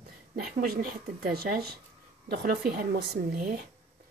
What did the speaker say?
نحكمو جنحة الدجاج، ندخلو فيها الموس مليح.